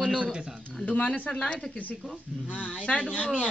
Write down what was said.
वो लोग डुमाने सर लाए थे किसी को, शायद वो।